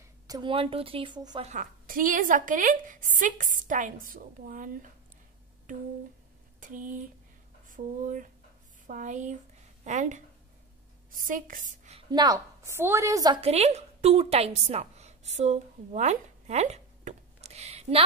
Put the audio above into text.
1, 2, 3, 4, 5. 3 is occurring 6 times. So 1, 2, 3, 4, 5 and 6. Now 4 is occurring 2 times now. So 1 and 2. Now